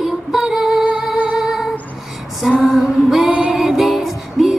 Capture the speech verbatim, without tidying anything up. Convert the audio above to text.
Somewhere there's music.